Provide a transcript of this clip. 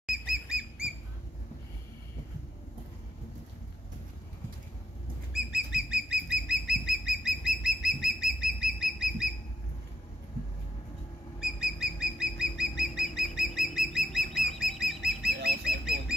The L's are golden.